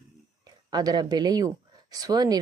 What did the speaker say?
ಅದರ ಬೆಲೆಯು.